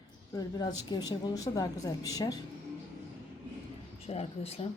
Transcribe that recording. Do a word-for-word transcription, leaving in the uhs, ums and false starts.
Böyle birazcık gevşek olursa daha güzel pişer. Şöyle arkadaşlar.